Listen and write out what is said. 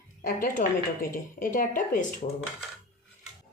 একটা টমেটো কেটে এটা একটা পেস্ট করব।